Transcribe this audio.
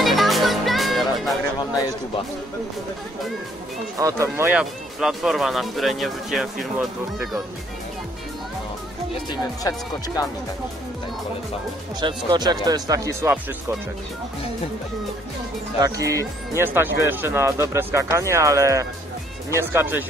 Teraz nagrywam na YouTube'a. Oto moja platforma, na której nie wrzuciłem filmu od 2 tygodni. No, jesteśmy przed skoczkami, tak polecamy. Przedskoczek to jest taki słabszy skoczek. Taki, nie stać go jeszcze na dobre skakanie, ale nie skacze.